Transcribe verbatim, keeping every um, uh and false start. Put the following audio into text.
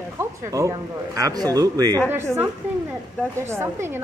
Culture of Oh, the Young Lords. Absolutely. So there's Actually, something that there's that's right. something in.